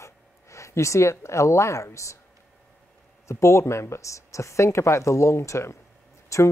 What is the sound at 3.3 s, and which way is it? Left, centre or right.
Speech, left.